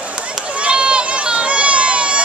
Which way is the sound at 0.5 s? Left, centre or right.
Right.